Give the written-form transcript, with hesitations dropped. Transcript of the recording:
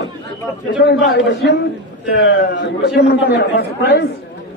Te shong ba iba shim, te iba shim mynta ïa ka first prize.